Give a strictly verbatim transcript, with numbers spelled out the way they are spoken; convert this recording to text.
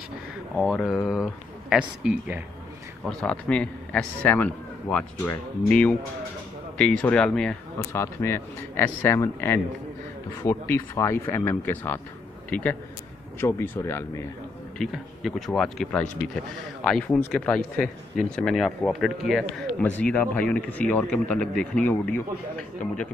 और S E है और साथ में S seven watch जो है न्यू तेईस सौ रियाल में है और साथ में S seven N forty five M M के साथ, ठीक है, चौबीस सौ रियाल में है, ठीक है। ये कुछ वॉच के प्राइस भी थे, आईफोन्स के प्राइस थे जिनसे मैंने आपको अपडेट किया है। मज़ीद आप भाइयों ने किसी और के मुतल्लिक देखनी हो वीडियो तो मुझे।